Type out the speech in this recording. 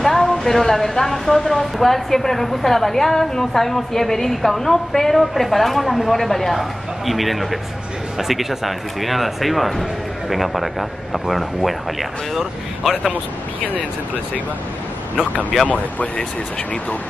Pero la verdad nosotros igual siempre nos gusta las baleadas, no sabemos si es verídica o no, pero preparamos las mejores baleadas. Y miren lo que es. Así que ya saben, si se vienen a La Ceiba, vengan para acá a probar unas buenas baleadas. Ahora estamos bien en el centro de Ceiba. Nos cambiamos después de ese desayunito.